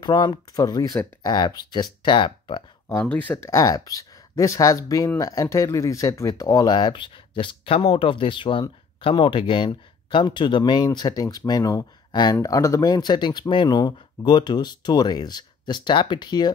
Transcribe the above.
Prompt for reset apps, just tap on reset apps. This has been entirely reset with all apps. Just come out of this one, come out again, come to the main settings menu, and under the main settings menu, go to storage. Just tap it here.